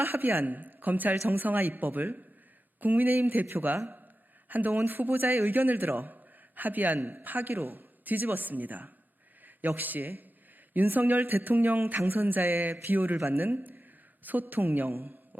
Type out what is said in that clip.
합의한 검찰 정상화 입법을 국민의힘 대표가 한동훈 후보자의 의견을 들어 합의안 파기로 뒤집었습니다. 역시 윤석열 대통령 당선자의 비호를 받는 소통령.